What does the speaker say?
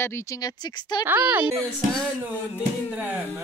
Reaching at 6:30.